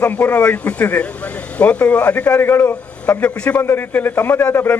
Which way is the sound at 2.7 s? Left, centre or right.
Centre.